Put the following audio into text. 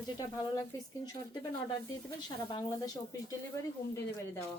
যেটা ভালো লাগবে স্ক্রিনশট দেবেন, অর্ডার দিয়ে দেবেন। সারা বাংলাদেশে office delivery, home delivery দেওয়া।